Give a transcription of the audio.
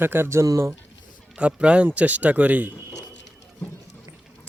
থাকার জন্য আপ্রাণ চেষ্টা করি।